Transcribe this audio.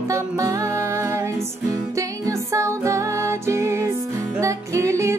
Mais. Tenho saudades daquele.